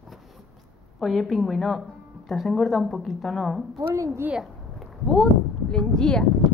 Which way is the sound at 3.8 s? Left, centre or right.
Right.